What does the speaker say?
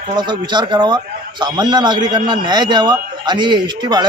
थोडासा विचार करावा, सामान्य नागरिकांना न्याय द्यावा आणि ST भाड्या.